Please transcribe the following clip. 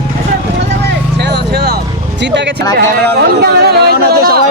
ছেড়ে দাও, ছেড়ে দাও, চিন্তাকে।